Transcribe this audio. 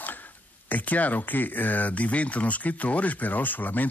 È chiaro che diventano scrittori però solamente.